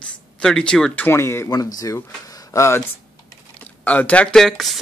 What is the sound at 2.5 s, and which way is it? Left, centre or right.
Speech, left.